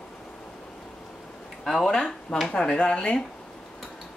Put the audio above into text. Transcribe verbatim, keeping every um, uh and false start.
Ahora vamos a agregarle